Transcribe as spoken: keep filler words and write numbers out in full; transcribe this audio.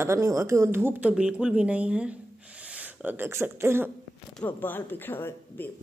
ज़्यादा नहीं हुआ क्योंकि धूप तो बिल्कुल भी नहीं है। और देख सकते हैं पूरा बाल बिखरा हुआ है।